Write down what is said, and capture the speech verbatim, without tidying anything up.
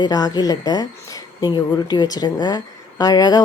ராகி லட்டை நீங்கள் உருட்டி வச்சுடுங்க. அழகாக.